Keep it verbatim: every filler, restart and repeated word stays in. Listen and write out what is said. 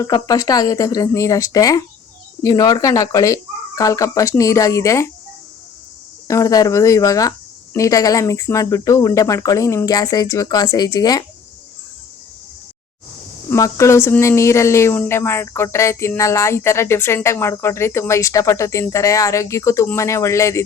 ಕಪ್ಪಷ್ಟು ಆಗೈತೆ ಫ್ರೆಂಡ್ಸ್ ನೀರಷ್ಟೇ. ನೀವು ನೋಡ್ಕೊಂಡು ಹಾಕ್ಕೊಳ್ಳಿ. ಕಾಲು ಕಪ್ಪಷ್ಟು ನೀರಾಗಿದೆ, ನೋಡ್ತಾ ಇರ್ಬೋದು. ಇವಾಗ ನೀಟಾಗೆಲ್ಲ ಮಿಕ್ಸ್ ಮಾಡಿಬಿಟ್ಟು ಉಂಡೆ ಮಾಡ್ಕೊಳ್ಳಿ. ನಿಮ್ಗೆ ಯಾವ ಸೈಜ್ ಬೇಕೋ ಆ ಸೈಜಿಗೆ. ಮಕ್ಕಳು ಸುಮ್ಮನೆ ನೀರಲ್ಲಿ ಉಂಡೆ ಮಾಡಿಕೊಟ್ರೆ ತಿನ್ನಲ್ಲ, ಈ ಥರ ಡಿಫ್ರೆಂಟಾಗಿ ಮಾಡಿಕೊಟ್ರಿ ತುಂಬ ಇಷ್ಟಪಟ್ಟು ತಿಂತಾರೆ. ಆರೋಗ್ಯಕ್ಕೂ ತುಂಬಾ ಒಳ್ಳೇದು.